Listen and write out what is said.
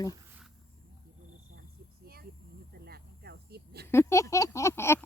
30 40 อยู่ตลาด 90.